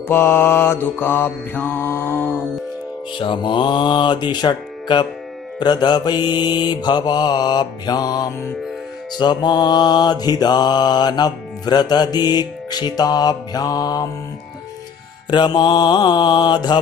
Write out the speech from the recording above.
पादुकाभ्याम्। शमादिषट्कप्रदवैभवाभ्यां समाधिदानव्रतदीक्षिताभ्यां। रमाधवाभ्यां।